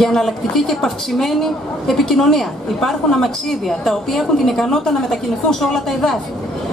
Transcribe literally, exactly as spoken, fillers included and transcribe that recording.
Για εναλλακτική και επαυξημένη επικοινωνία. Υπάρχουν αμαξίδια τα οποία έχουν την ικανότητα να μετακινηθούν σε όλα τα εδάφη.